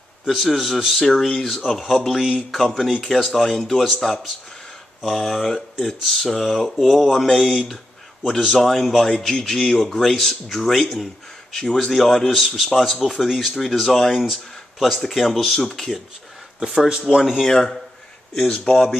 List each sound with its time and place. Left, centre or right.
0.3 s speech: centre
16.6 s speech: right
17.2 s speech: centre
17.5 s speech: centre